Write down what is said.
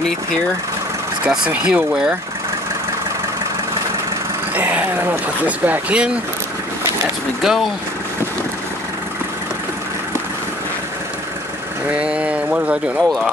Underneath here, it's got some heel wear. And I'm gonna put this back in as we go. And what was I doing? Oh, the